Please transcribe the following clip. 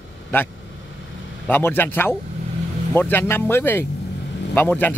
Đây. Và một dàn 6, một dàn 5 mới về và một dàn.